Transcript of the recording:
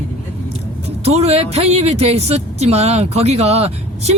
도로에 편입이 돼 있었지만 거기가.